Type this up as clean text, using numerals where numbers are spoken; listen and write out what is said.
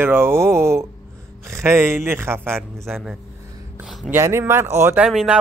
راو خیلی خفن می‌زنه. یعنی من آدمی.